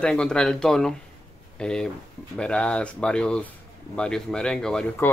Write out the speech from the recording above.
Encontrar el tono, verás varios merengues, varios coros.